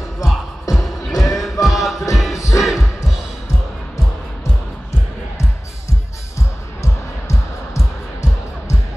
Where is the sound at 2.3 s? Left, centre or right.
Left.